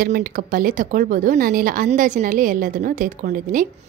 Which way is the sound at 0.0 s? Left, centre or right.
Right.